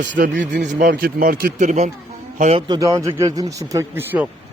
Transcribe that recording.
Burası da bildiğiniz market. Marketleri ben hayatta daha önce gezdiğim için pek bir şey yok.